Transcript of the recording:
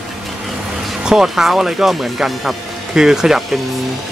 ข้อเท้าอะไรก็เหมือนกันครับ คือขยับเป็น